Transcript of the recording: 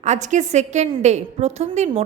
আজকে second day, প্রথম দিন।